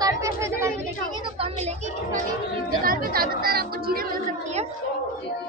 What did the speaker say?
दुकान पे, ऐसे दुकान पे देखेंगे तो कम मिलेगी। इस वाली दुकान पे ज़्यादातर आपको चीज़ें मिल सकती है।